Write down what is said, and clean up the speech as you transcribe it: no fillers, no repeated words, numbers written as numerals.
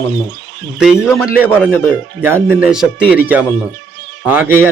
ദൈവമല്ലേ പറഞ്ഞത് ഞാൻ നിന്നെ ശക്തീകരിക്കാമെന്ന്? ആകയാൽ.